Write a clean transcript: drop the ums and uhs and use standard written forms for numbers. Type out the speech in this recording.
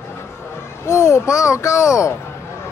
哦，爬好高哦！